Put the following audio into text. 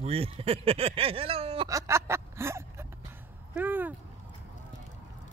Hello.